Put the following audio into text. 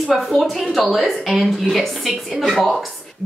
These were $14 and you get 6 in the box.